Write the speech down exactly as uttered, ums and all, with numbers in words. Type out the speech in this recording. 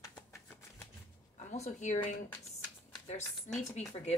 I'm also hearing there's need to be forgiveness.